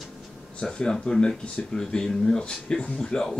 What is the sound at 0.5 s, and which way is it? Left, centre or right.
Speech, left.